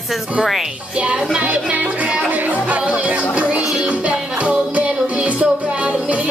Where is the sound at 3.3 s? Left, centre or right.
Right.